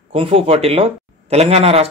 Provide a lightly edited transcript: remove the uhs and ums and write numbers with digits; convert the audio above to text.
Kung fu పోటీల్లో తెలంగాణ రాష్ట్ర.